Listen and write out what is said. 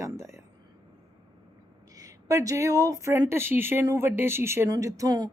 جاندا آ۔ پر جے اوہ فرنٹ شیشے نوں، وڈے شیشے نوں، جتھوں